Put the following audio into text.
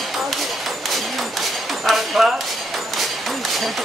Er du klar?